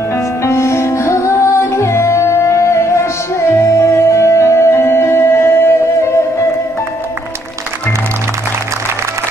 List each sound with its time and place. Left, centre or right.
0.4 s music: left